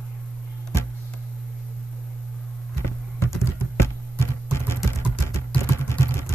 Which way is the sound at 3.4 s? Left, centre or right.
Left.